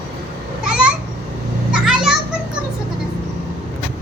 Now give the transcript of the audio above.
चालेल तर आल्यावर पण करू शकत असतो.